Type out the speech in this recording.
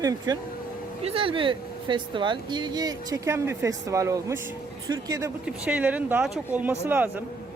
Mümkün. Güzel bir festival, ilgi çeken bir festival olmuş. Türkiye'de bu tip şeylerin daha çok olması lazım.